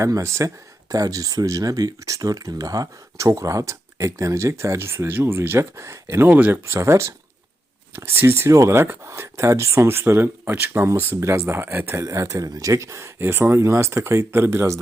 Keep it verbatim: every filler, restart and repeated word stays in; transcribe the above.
Gelmezse tercih sürecine bir üç dört gün daha çok rahat eklenecek. Tercih süreci uzayacak. E ne olacak bu sefer? Silsile olarak tercih sonuçların açıklanması biraz daha ertelenecek. E sonra üniversite kayıtları biraz